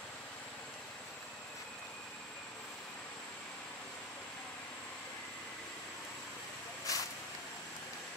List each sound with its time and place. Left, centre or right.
6.9 s vehicle: left